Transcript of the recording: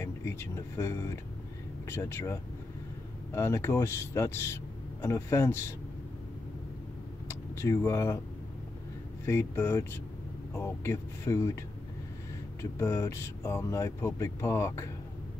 Eating the food, etc. And of course that's an offence to feed birds or give food to birds on a public park.